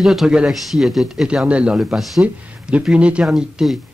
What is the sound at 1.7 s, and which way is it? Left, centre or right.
Speech, centre.